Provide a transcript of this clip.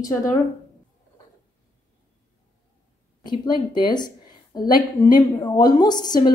Each other. Keep like this, like almost similar.